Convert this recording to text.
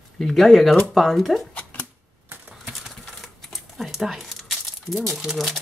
Il Gaia galoppante. Dai, dai, vediamo cosa.